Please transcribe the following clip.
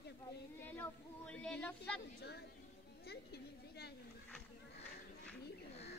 ले लो फूल ले लो सब्जी।